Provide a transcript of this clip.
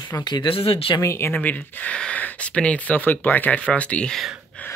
Okay, this is a Gemmy animated spinning snowflake black cat Frosty.